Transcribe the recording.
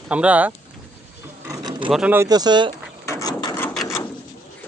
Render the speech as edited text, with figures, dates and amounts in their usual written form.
আমরা ঘটনা হইতেছে।